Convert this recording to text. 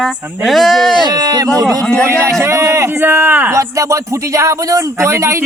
એ, મોઢું તોડી નાખશે. બોત ને બોત ફૂટી જાય બધું ને તોડી નાખી.